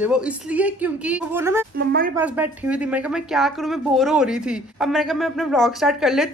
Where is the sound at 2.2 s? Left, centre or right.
Centre.